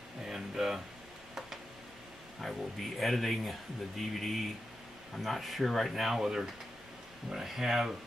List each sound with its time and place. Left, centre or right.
0.2 s music: centre
2.4 s speech: centre